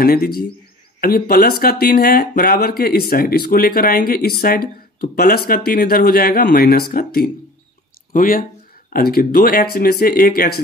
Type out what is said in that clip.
रहने दीजिए। अब ये प्लस का 3 है बराबर के इस साइड, इसको लेकर आएंगे इस साइड, तो प्लस का 3 इधर हो जाएगा माइनस का 3 हो गया। अब देखिए 2x में से 1x।